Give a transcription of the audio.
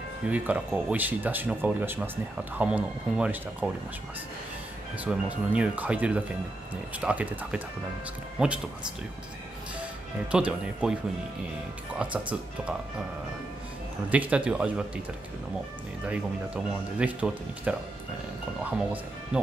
湯気からこう美味しい出汁の香りがしますね。あとハモのふんわりした香りもします。それもその匂いを嗅いでるだけでね、ちょっと開けて食べたくなるんですけど、もうちょっと待つということで、当店はね、こういう風に、結構熱々とか、この出来たてを味わっていただけるのも、醍醐味だと思うので、ぜひ当店に来たら、このハモ御膳の。